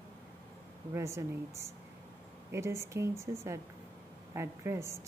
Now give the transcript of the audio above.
Resonates. It is Keynes's address.